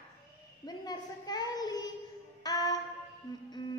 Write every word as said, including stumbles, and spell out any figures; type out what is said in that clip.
Benar sekali. A. Mm-mm.